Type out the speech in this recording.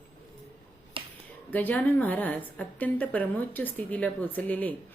गजानन महाराज अत्यंत परमोच्च स्थितीला पोचलेले.